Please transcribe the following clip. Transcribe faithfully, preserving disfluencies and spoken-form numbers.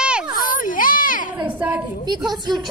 Oh yeah! Because you.